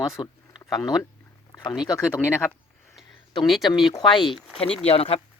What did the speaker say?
วสุดฝั่งนู้น ฝั่งนี้ก็คือตรงนี้นะครับ ตรงนี้จะมีไขว้แค่นิดเดียวนะครับ